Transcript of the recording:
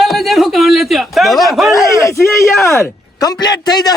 લઈ જાય, શું કરવાનું લે ત્યાં? દવા કરાવીએ છીએ યાર, કમ્પ્લીટ થઈ જાય.